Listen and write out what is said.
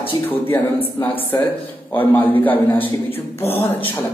बातचीत होती है अनंत नाग सर और मालविका अविनाश के बीच में, बहुत अच्छा लगता।